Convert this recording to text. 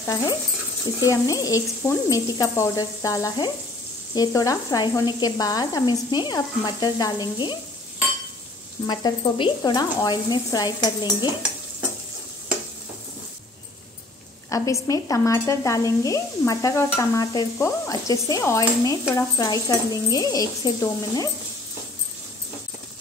है, इसलिए हमने 1 स्पून मेथी का पाउडर डाला है। ये थोड़ा फ्राई होने के बाद हम इसमें अब मटर डालेंगे। मटर को भी थोड़ा ऑयल में फ्राई कर लेंगे। अब इसमें टमाटर डालेंगे। मटर और टमाटर को अच्छे से ऑयल में थोड़ा फ्राई कर लेंगे 1 से 2 मिनट।